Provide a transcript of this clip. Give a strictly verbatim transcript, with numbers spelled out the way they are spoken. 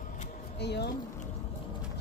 Ayun.